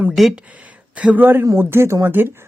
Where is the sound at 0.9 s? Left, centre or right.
Right.